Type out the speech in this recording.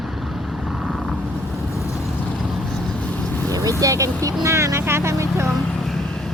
เดี๋ยวไว้เจอกันคลิปหน้านะคะท่านผู้ชม